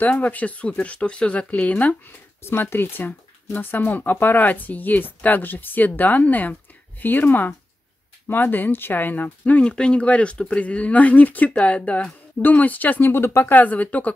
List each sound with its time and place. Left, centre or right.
0.0 s speech: left
2.4 s speech: left
13.6 s speech: left